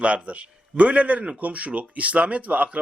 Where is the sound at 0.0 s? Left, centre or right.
Right.